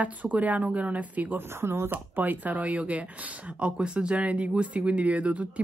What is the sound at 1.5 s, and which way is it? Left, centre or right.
Speech, right.